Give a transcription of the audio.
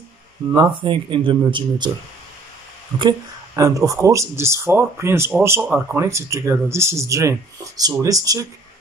Nothing in the multimeter. Okay, and of course these four pins also are connected together. This is drain. So let's check.